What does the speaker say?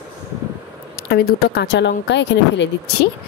আমি দুটো কাঁচা লঙ্কা এখানে ফেলে দিচ্ছি।